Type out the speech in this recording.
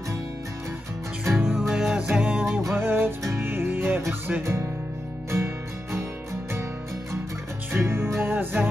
True as any words we ever said. True as